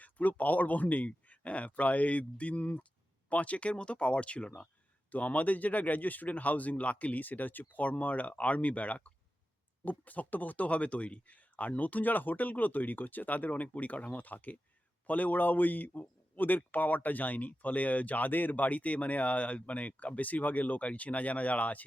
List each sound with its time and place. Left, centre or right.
0.0 s speech: left
5.1 s speech: left